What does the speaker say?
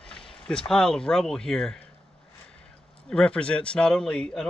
This pile of rubble here represents not only an